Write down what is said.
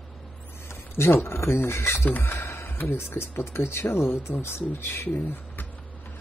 Жалко, конечно, что резкость подкачала в этом случае.